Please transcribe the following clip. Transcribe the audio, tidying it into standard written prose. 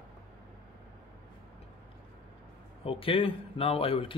Okay, now I will click.